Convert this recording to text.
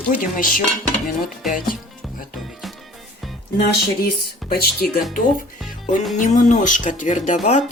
Будем еще минут 5 готовить. Наш рис почти готов. Он немножко твердоват.